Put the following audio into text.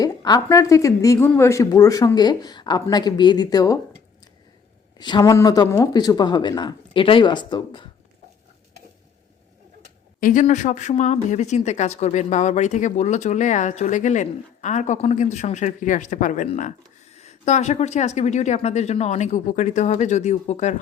আপনার থেকে দ্বিগুণ বয়সী বুড়োর সঙ্গে আপনাকে বিয়ে দিতেও সামান্যতম পিছুপা হবে না, এটাই বাস্তব। এই জন্য সবসময় ভেবেচিন্তে কাজ করবেন। বাবার বাড়ি থেকে বললো চলে, আর চলে গেলেন, আর কখনো কিন্তু সংসারে ফিরে আসতে পারবেন না। তো আশা করছি আজকে ভিডিওটি আপনাদের জন্য অনেক উপকারিত হবে। যদি উপকার